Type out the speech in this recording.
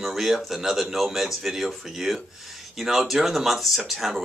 Maria with another KnoMeds video for you. You know, during the month of September,